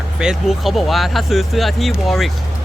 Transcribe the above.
Facebook เขาบอกว่าถ้าซื้อเสื้อที่ Warwick